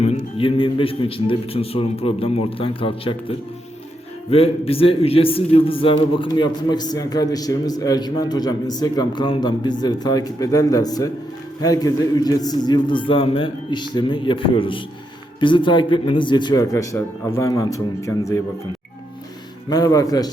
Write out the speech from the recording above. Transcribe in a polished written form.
20-25 gün içinde bütün sorun problem ortadan kalkacaktır. Ve bize ücretsiz yıldızname bakımı yaptırmak isteyen kardeşlerimiz Ercüment Hocam Instagram kanalından bizleri takip ederlerse herkese ücretsiz yıldızname işlemi yapıyoruz. Bizi takip etmeniz yetiyor arkadaşlar. Allah'a emanet olun. Kendinize iyi bakın. Merhaba arkadaşlar.